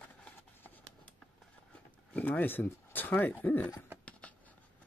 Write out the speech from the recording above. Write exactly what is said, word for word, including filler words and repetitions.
Nice and tight, isn't it?